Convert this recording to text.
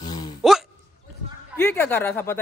ओए ये क्या कर रहा था पता।